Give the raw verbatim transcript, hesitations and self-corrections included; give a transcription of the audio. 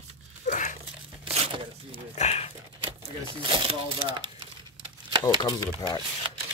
I gotta see this. I gotta see what it's all about. Oh, it comes with a pack.